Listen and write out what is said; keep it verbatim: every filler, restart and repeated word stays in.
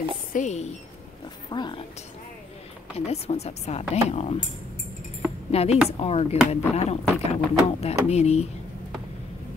You can see the front, and this one's upside down. Now these are good, but I don't think I would want that many.